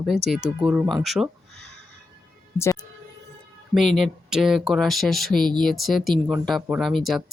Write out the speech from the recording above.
যেহেতু গরুর মাংস। মেরিনেট করা শেষ হয়ে গিয়েছে। 3 ঘন্টা পর আমি যাচ্ছি।